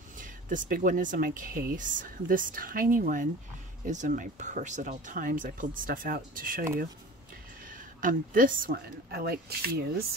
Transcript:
This big one is in my case. This tiny one is in my purse at all times. I pulled stuff out to show you. This one I like to use.